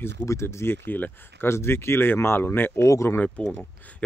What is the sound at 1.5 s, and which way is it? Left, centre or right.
Speech, left.